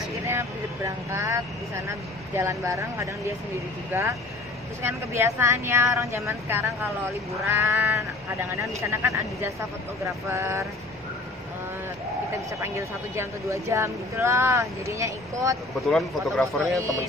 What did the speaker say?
Akhirnya berangkat di sana jalan bareng, kadang dia sendiri juga. Terus kan kebiasaan ya orang zaman sekarang kalau liburan, kadang-kadang di sana kan ada jasa fotografer. Kita bisa panggil 1 jam atau 2 jam gitu loh. Jadinya ikut. Kebetulan fotografernya teman.